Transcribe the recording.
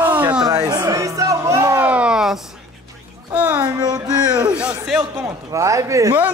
Aqui atrás. Nossa. Ai, meu Deus. É o seu, tonto. Vai, besta.